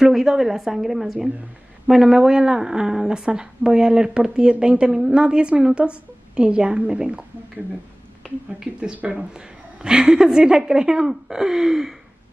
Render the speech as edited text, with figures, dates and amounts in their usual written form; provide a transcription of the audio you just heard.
Fluido de la sangre, más bien. Bueno, me voy a la sala. Voy a leer por 10, 20 minutos, no, 10 minutos y ya me vengo. Ok, aquí te espero. Sí, la creo.